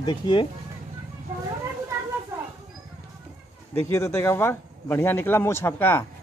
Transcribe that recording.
देखिए देखिए तो तेगा बाबा बढ़िया निकला मूछ आपका।